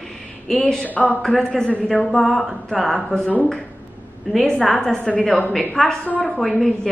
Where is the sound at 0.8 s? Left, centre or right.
Left.